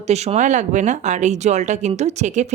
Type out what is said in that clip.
সময় লাগবে না। আর এই জলটা কিন্তু ছেঁকে।